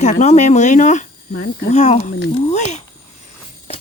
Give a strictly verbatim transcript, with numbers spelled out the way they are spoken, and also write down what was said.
คักเนาะแม่เหมยเนาะ หมาน หมูเฮาโอ้ย